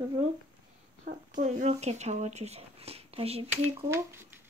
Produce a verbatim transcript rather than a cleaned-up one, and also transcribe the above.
하고 이렇게 잡아주세요. 다시 피고.